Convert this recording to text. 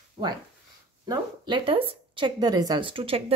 Y. Now let us check the results. To check the